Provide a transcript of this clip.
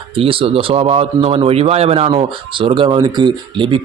ഈ സ്വഭാവത്തിൽ നിന്ന് അവൻ ഒഴിവായവനാണോ സ്വർഗം അവനക്ക് ലഭിക്കും.